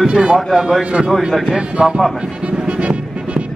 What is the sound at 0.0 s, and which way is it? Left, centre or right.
Speech, centre.